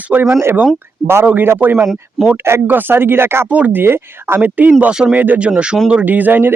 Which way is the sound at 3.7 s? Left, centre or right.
Right.